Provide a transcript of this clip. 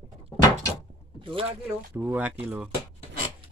2 kilo. 2 kilo.